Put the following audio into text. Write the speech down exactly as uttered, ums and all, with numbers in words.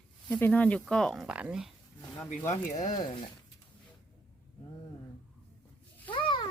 ให้ไปนอนอยู่กล่องบ้านนี่ นอนปีหัวพี่เออน่ะ อืม